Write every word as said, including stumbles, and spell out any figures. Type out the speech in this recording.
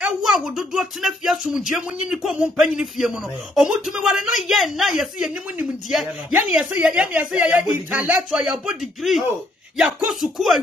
Ɛwɔ awododoɔ tena fie asomdue mu nyini kɔ mu mpanyini fie mu no, ɔmo tumi ware na yɛn na yɛsɛ yɛnim nimdeɛ, yɛne yɛsɛ yɛ yɛne yɛsɛ yɛyɛ intellectual, yɛbɔ degree, yɛakɔ sukuu.